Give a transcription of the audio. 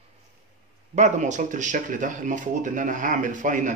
بعد ما وصلت للشكل ده المفروض ان أنا هعمل final.